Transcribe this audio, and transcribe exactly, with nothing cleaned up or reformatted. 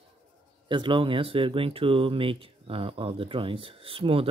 As long as we are going to make uh, all the drawings smoother.